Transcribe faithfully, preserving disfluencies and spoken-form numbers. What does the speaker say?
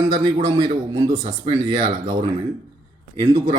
అందరినీ కూడా మీరు ముందు సస్పెండ్ చేయాలి గవర్నమెంట్. ఎందుకు?